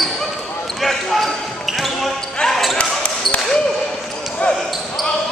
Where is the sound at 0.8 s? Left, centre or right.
Centre.